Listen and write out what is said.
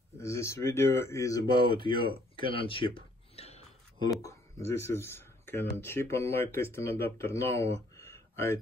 This video is about your Canon chip. Look, this is Canon chip on my testing adapter. Now I